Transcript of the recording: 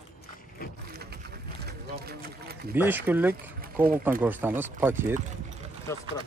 5 kunlik Cobaltdan ko'rsatamiz. Paket.